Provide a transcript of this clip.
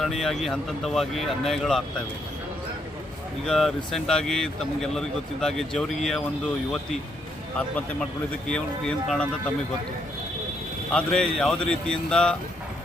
ಸರಣಿಯಾಗಿ ಹಂತ ಹಂತವಾಗಿ ಅನ್ಯಾಯಗಳು ಆಗ್ತಾಯಿವೆ. ಈಗ ರೀಸೆಂಟಾಗಿ ತಮಗೆಲ್ಲರಿಗೂ ಗೊತ್ತಿದ್ದಾಗೆ ಜೇವರ್ಗಿಯ ಒಂದು ಯುವತಿ ಆತ್ಮಹತ್ಯೆ ಮಾಡ್ಕೊಂಡಿದ್ದಕ್ಕೆ ಏನು ಏನು ಕಾರಣ ಅಂತ ತಮಗೆ ಗೊತ್ತು. ಆದರೆ ಯಾವುದೇ ರೀತಿಯಿಂದ.